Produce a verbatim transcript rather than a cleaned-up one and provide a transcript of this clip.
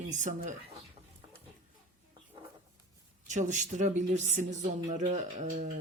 İnsanı çalıştırabilirsiniz onları.